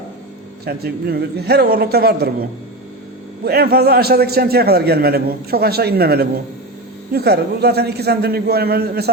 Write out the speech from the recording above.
Çentiği bilmiyorum. Her overlockta vardır bu. Bu en fazla aşağıdaki çentiğe kadar gelmeli bu. Çok aşağı inmemeli bu. Yukarı. Bu zaten 2 santimlik bir oynama mesafe.